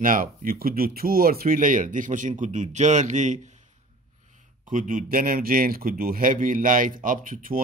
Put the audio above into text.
Now, you could do 2 or 3 layers. This machine could do jersey, could do denim jeans, could do heavy, light, up to 2.